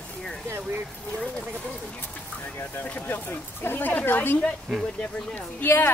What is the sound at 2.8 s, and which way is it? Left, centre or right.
Speech, left.